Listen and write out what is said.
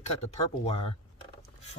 Cut the purple wire.